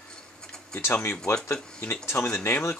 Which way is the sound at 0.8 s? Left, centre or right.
Left.